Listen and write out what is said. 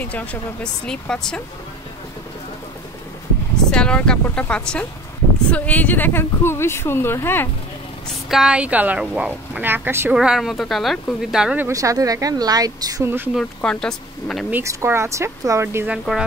নিচে অংশ পাবে স্লিপ পাচ্ছেন, সালোয়ার কাপড়টা পাচ্ছেন। সো এই যে দেখেন খুবই সুন্দর, হ্যাঁ, sky colour, wow, মানে আকাশে ওড়ার মতো কালার, খুবই দারুণ। এবং সাথে দেখেন লাইট সুন্দর সুন্দর কন্ট্রাস্ট মানে মিক্সড করা আছে, ফ্লাওয়ার ডিজাইন করা।